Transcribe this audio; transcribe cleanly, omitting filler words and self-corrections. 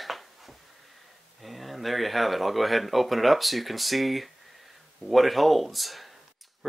And there you have it. I'll go ahead and open it up so you can see what it holds.